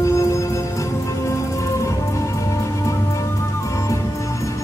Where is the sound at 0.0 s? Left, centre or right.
Left.